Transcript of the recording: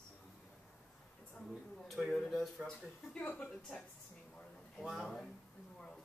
It's unbelievable. Toyota does for update? Toyota texts me more than anyone in the world.